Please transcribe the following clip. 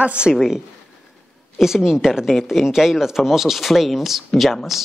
Se ve es en internet, en que hay las famosas flames, llamas.